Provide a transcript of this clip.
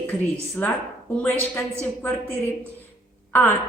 Крісла у мешканців квартири, а